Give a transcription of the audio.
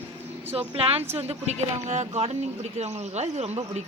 So plants வந்து பிடிக்கிறவங்க, gardening பிடிக்கிறவங்களுக்குலாம் இது ரொம்ப பிடிக்கும்.